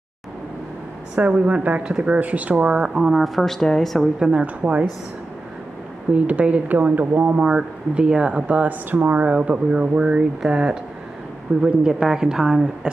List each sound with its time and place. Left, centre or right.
1.1 s speech: right
1.9 s speech: centre
2.1 s speech: right; by 4.1 s centre
4.2 s speech: right
6.1 s speech: right
7.4 s speech: centre